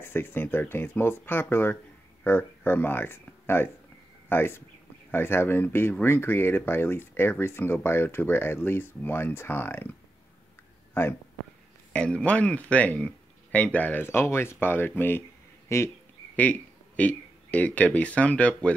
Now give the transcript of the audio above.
1613's most popular her mocks. Ice having to be recreated by at least every single biotuber at least one time. And one thing that has always bothered me, it could be summed up with